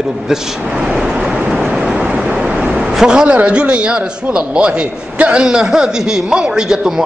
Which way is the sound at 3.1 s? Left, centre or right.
Centre.